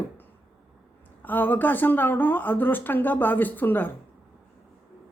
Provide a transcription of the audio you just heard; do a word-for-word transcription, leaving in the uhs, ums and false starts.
ఆ అవకాశం రావడం అదృష్టంగా భావిస్తున్నారు.